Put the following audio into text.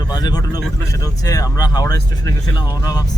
বাজে ঘটনা ঘটলো, সেটা হচ্ছে আমরা হাওড়া স্টেশনে গেছিলাম, আমরা ভাবছি।